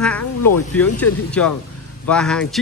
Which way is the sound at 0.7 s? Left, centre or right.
Centre.